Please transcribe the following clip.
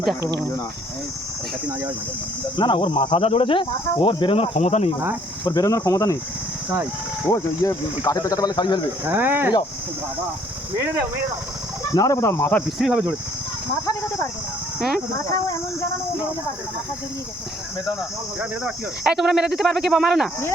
দেখো। না না, ওর মাথা যা জড়েছে, ওর বেরোনোর ক্ষমতা নেই। ওর বেরোনোর ক্ষমতা নেই। তাই ও ইয়ে কাঠে পেঁচাতে পারলে শাড়ি ফেলবে। হ্যাঁ। যাও। না রে বাবা, মাথা বিশ্রীভাবে জড়েছে। মাথা বেরোতে পারবে না। হুম? মাথা ও এমন জানানো, ও বেরোতে পারবে না, মাথা জড়িয়ে গেছে। এই তোমরা মেরে দিতে পারবে কি? মারো না।